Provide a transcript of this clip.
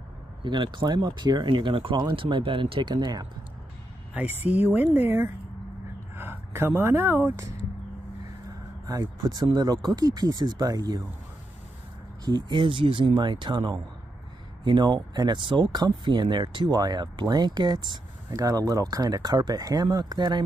You're going to climb up here and you're going to crawl into my bed and take a nap. I see you in there. Come on out. I put some little cookie pieces by you. He is using my tunnel. You know, and it's so comfy in there too. I have blankets. I got a little kind of carpet hammock that I